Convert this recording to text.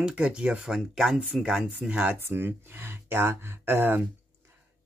Danke dir von ganzem, ganzem Herzen. Ja.